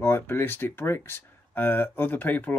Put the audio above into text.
like Ballistic Bricks, other people.